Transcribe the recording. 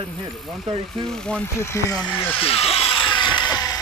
And hit it. 132, 115 on the ESC.